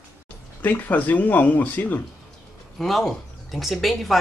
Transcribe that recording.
Tem que fazer um a um assim, Duro? Um a um. Tem que ser bem devagar.